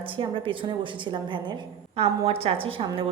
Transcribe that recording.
আমরা পেছনে বসেছিলাম ভ্যানের, আম্মু আর চাচি সামনে।